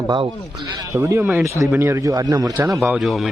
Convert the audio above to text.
ભાવ. તો વિડીયોમાં એન્ડ સુધી બની રહેજો આજના મરચાના ભાવ જોવા માટે.